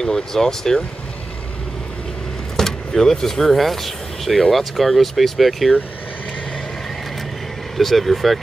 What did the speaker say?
Single exhaust here. Your lift is rear hatch, so you got lots of cargo space back here. Just have your factory.